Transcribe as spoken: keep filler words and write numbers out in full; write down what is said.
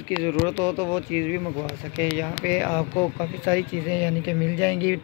की ज़रूरत हो तो वो चीज़ भी मंगवा सके। यहाँ पे आपको काफ़ी सारी चीज़ें यानी कि मिल जाएंगी।